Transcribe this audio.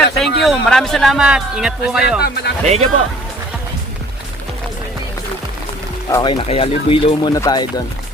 Thank you. Maraming salamat. Ingat po kayo. Thank you po. Okay, nakayalibilo muna tayo doon.